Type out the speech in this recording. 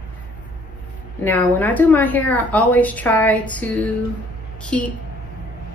Now, when I do my hair, I always try to keep